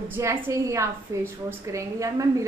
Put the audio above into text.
जैसे ही आप face wash करेंगे, यार मैं।